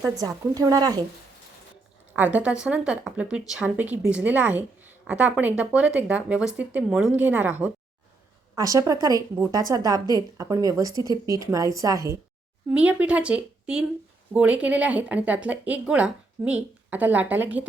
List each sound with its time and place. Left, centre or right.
0.2 s a woman's voice: centre
2.1 s a woman's voice: centre